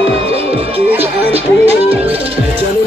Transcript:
바뀌지 않아.